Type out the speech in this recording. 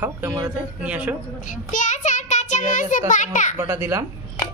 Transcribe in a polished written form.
ক্যামেরাতে নিয়ে আসো। পেঁয়াজ আর কাঁচামরিচ বাটা দিলাম।